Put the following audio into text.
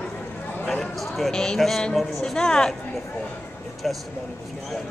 And it's good. Their testimony Amen to was that. wonderful. Their testimony was wonderful.